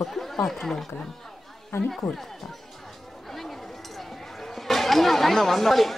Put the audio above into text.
పాత్రలవగలం అని కోరుకుందాం.